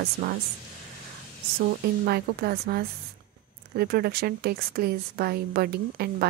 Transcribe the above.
So in mycoplasmas, reproduction takes place by budding and